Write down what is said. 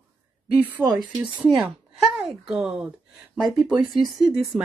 Before, if you see am, hi God, my people, if you see this my